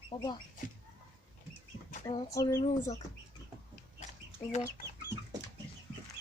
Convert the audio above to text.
Baba. Aa, kamera uzak. Baba.